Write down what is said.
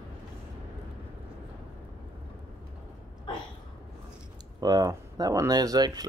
Well, that one there's actually